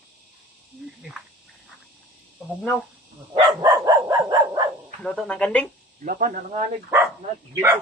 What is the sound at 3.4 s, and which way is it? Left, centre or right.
Dog, centre.